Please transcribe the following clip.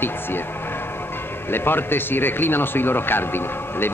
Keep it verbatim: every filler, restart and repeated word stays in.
Le porte si reclinano sui loro cardini. Le